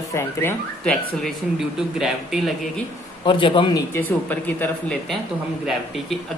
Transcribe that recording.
फेंक रहे हैं तो acceleration due to gravity लगेगी, और जब हम नीचे से ऊपर की तरफ लेते हैं तो हम ग्रेविटी के।